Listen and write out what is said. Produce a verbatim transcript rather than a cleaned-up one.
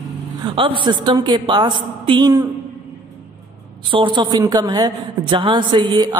अब सिस्टम के पास तीन source of income है जहां से ये।